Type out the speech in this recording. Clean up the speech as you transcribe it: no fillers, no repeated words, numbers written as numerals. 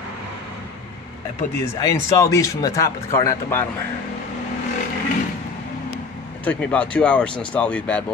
I installed these from the top of the car, not the bottom. It took me about 2 hours to install these bad boys.